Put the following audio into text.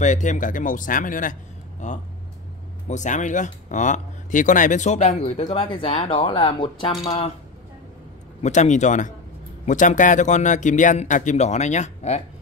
Về thêm cả cái màu xám này nữa này. Đó. Màu xám này nữa. Đó. Thì con này bên shop đang gửi tới các bác cái giá đó là 100.000 tròn này. 100k cho con kìm đen, à kìm đỏ này nhá. Đấy.